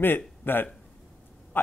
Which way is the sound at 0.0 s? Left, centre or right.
Left.